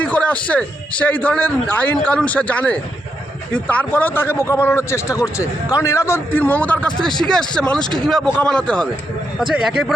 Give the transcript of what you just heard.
করে আসছে, সে এই ধরনের আইন কানুন সে জানে, কিন্তু তারপরেও তাকে বোকা বানানোর চেষ্টা করছে। কারণ এরা তো মমতার কাছ থেকে শিখে এসছে মানুষকে কীভাবে বোকা বানাতে হবে। আচ্ছা, একের পর।